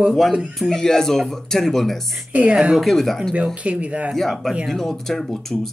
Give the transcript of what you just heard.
1-2 years of terribleness. Yeah. And we're okay with that. And we're okay with that. Yeah, but you know, the terrible twos.